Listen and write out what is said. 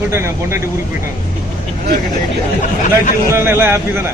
சொல்லிட்டேன், என் பொண்டாட்டி ஊருக்கு போயிட்டாங்க. பொண்டாட்டி ஊரெல்லாம் எல்லாம் ஹாப்பி தானே.